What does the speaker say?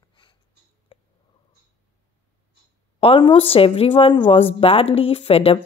Almost everyone was badly fed up